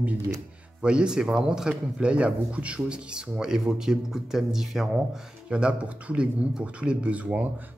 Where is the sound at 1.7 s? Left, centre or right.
Right.